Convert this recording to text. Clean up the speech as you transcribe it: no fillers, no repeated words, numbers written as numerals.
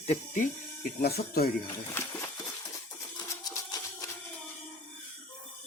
একটি কীটনাশক তৈরি হবে।